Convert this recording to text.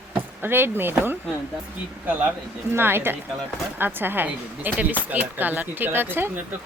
Red maroon. হ্যাঁ, biscuit colour, এই যে। না, এটা কালারটা। আচ্ছা, হ্যাঁ, এটা বিস্কিট কালার, ঠিক আছে।